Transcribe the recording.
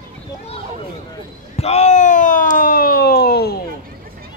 Goal!